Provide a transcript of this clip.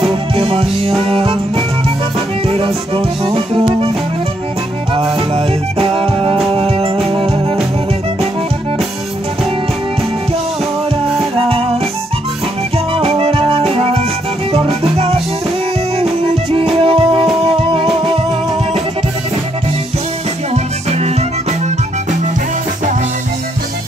Que mañana te irás con otro al altar. Llorarás, llorarás por tu capricho. Pues yo sé que salir.